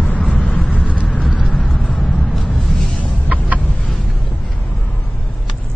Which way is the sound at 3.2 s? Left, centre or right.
Right.